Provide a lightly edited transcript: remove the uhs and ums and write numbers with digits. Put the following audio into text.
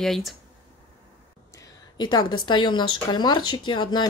яиц. Итак, достаем наши кальмарчики. Одна